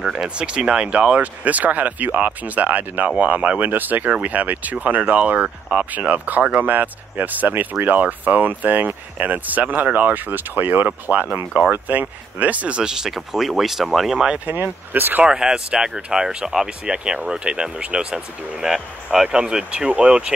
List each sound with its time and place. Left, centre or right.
0.4 s speech: right
1.1 s speech: right
10.9 s speech: right
12.8 s speech: centre
14.1 s speech: centre
14.4 s speech: right
15.2 s speech: centre